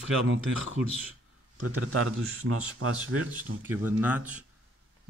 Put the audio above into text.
Real não tem recursos para tratar dos nossos espaços verdes, estão aqui abandonados.